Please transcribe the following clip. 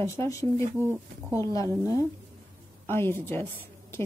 Arkadaşlar şimdi bu kollarını ayıracağız.